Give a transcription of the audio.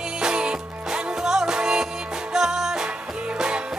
And glory to God. He